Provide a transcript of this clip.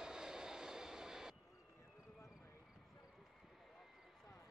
Go to the end of the runway, so just off to the side.